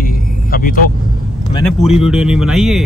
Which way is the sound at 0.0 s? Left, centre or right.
Left.